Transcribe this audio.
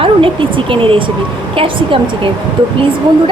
দারুণ একটি চিকেনের recipe, capsicum chicken. তো প্লিজ বন্ধুরা।